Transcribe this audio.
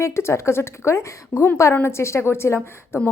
একটু চটকাচটকি করে ঘুম পাড়ানোর চেষ্টা করছিলাম। তো।